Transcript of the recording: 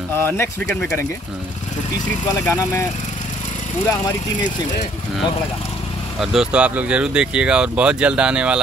Next weekend में करेंगे। तो टी सीरीज वाला गाना मैं पूरा हमारी टीम एक सेम है, बहुत बड़ा गाना। और दोस्तों आप लोग जरूर देखिएगा और बहुत जल्द आने वाला।